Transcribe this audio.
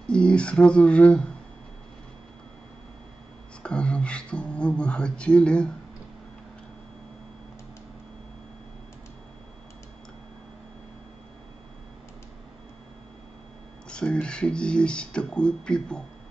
И сразу же скажем, что мы бы хотели совершить здесь такую пипу.